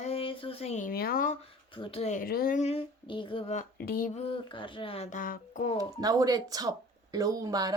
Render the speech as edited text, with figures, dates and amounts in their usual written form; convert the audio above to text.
소생이며 브두엘은 리브가를 낳았고. 나홀의 첩 르우마라.